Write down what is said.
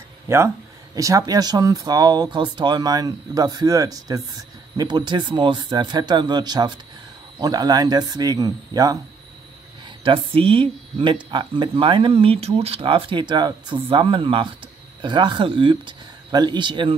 Ja, ich habe ja schon Frau Kost-Tolmein überführt, des Nepotismus, der Vetternwirtschaft und allein deswegen, ja, dass sie mit meinem MeToo-Straftäter zusammen macht, Rache übt, weil ich in